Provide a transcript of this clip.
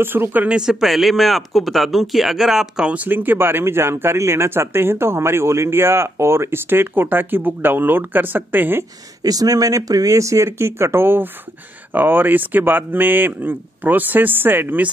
शुरू करने से पहले मैं आपको बता दूं कि अगर आप काउंसलिंग के बारे में जानकारी लेना चाहते हैं तो हमारी ऑल इंडिया और स्टेट कोटा की बुक डाउनलोड कर सकते हैं। इसमें मैंने प्रीवियस ईयर की कट ऑफ और इसके बाद में प्रोसेस एडमिशन।